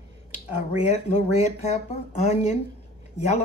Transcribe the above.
A little red pepper, onion, yellow.